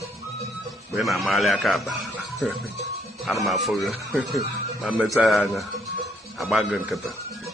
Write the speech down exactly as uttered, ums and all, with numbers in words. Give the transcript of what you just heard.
Mgbe ị na-amagharị aka akpa, ana m afụ gị ma mmecha ya anya agba gị nkịta.